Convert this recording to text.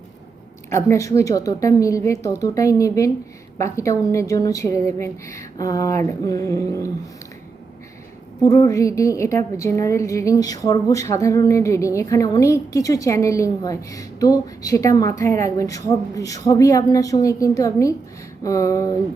আপনার সঙ্গে যতটা মিলবে ততটাই নেবেন, বাকিটা অন্যের জন্য ছেড়ে দেবেন। আর পুরো রিডিং, এটা জেনারেল রিডিং, সর্বসাধারণের রিডিং, এখানে অনেক কিছু চ্যানেলিং হয়, তো সেটা মাথায় রাখবেন। সবই আপনার সঙ্গে কিন্তু আপনি।